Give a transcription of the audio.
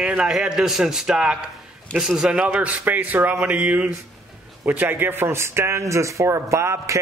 And I had this in stock. This is another spacer I'm going to use, which I get from Stenz. It's for a Bobcat.